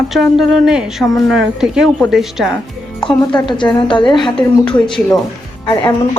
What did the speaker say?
ছাত্র আন্দোলনে সমন্বয়ক থেকে উপদেষ্টা, ক্ষমতাটা যেন তাদের হাতের মুঠোয় ছিল। আর এমন।